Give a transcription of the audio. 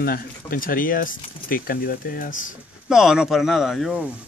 ¿Pensarías, te candidateas? No, no, para nada. Yo